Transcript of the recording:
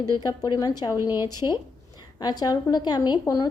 2 cup পরিমাণ চাউল নিয়েছি। আর চাউলগুলোকে আমি 15